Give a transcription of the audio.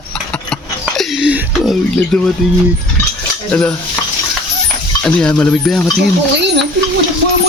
Oh, biglang dumating eh. Ano? Ano yan? Malamig ba yan? Matingin. Okay na, wala mo.